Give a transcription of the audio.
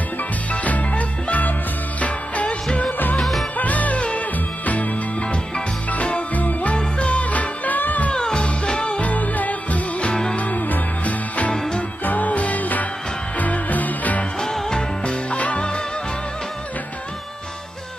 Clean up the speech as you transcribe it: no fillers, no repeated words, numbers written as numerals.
As much as you love her. 'Cause the one-sided love don't last too long, and the going's really tough. Oh, it's all good.